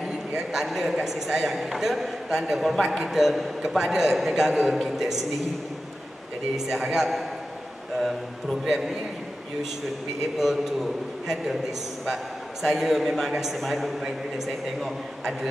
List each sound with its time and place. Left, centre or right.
0.0 s a man's voice: centre
6.5 s a man's voice: centre
10.4 s a man's voice: centre
12.6 s a man's voice: centre